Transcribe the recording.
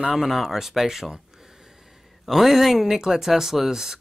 Phenomena are spatial. The only thing Nikola Tesla's